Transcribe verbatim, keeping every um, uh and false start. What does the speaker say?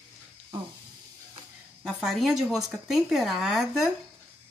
Ó, na farinha de rosca temperada.